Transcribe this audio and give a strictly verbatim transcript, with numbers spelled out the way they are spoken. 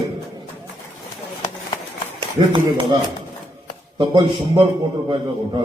हे तुम्ही बघा, तब्बल शंभर कोटी रुपयाचा घोटाळा.